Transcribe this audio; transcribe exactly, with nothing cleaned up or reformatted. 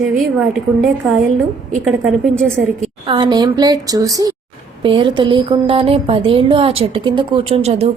వాటికుండే కాయలు ఇక్కడ కనిపించేసరికి ఆ నేమ్ ప్లేట్ చూసి పేరు తెలియకుండానే పదేళ్లు ఆ చెట్టు కింద కూర్చొని చదువు.